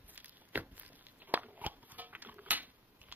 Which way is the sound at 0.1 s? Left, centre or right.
Right.